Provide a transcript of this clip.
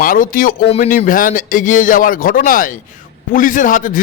মারুতি ওমনি ভ্যান এগিয়ে যাওয়ার ঘটনায় পুলিশের হাতে।